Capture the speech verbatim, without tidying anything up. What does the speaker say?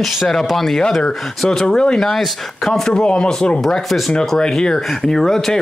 Setup on the other. So it's a really nice, comfortable, almost little breakfast nook right here, and you rotate.